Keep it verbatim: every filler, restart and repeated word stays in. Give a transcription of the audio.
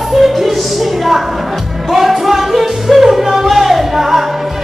Ngikishiya kodwa ngifuna wena.